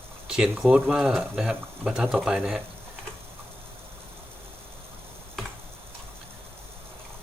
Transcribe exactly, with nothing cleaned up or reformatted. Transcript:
เขียนโค้ดว่านะครับบรรทัดต่อไปนะฮะ